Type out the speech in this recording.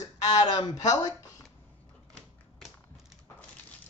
Adam Pelech.